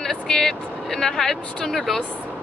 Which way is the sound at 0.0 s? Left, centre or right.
Centre.